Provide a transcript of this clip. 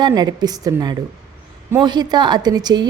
నడిపిస్తున్నాడు. మోహిత అతని చెయ్యి.